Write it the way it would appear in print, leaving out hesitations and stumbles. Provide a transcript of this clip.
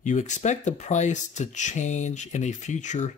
You expect the price to change in a future